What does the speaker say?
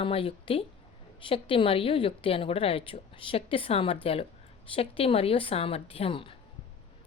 యుక్తి, శక్తి మరియు యుక్తి అని కూడా రాయొచ్చు. శక్తి సామర్థ్యాలు, శక్తి మరియు సామర్థ్యం.